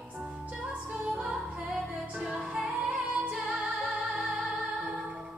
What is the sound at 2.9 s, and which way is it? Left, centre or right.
Music, right.